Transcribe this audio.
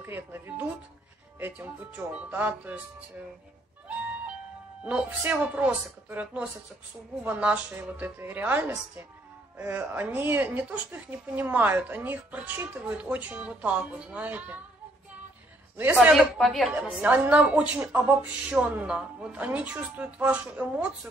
Конкретно ведут этим путем, да, то есть, но все вопросы, которые относятся к сугубо нашей вот этой реальности, они не то что их не понимают, они их прочитывают очень вот так вот, знаете. Но если Поверхностно. Она очень обобщенно. Вот они чувствуют вашу эмоцию.